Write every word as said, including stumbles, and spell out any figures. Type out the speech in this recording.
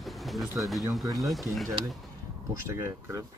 Do'stlar, videoni ko'ringlar, keyinchalik pochtaga kirib.